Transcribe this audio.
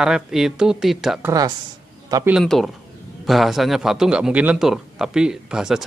Karet itu tidak keras, tapi lentur. Bahasanya batu nggak mungkin lentur, tapi bahasa